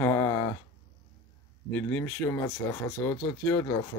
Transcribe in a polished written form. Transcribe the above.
המילים שהוא מצא חסרות אותיות.